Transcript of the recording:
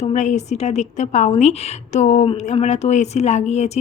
তোমরা এসিটা দেখতে পাওনি। তো আমরা তো এসি লাগিয়েছি।